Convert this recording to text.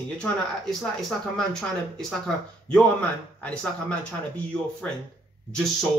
You're trying to, it's like a man trying to, it's like a, you're a man and it's like a man trying to be your friend just so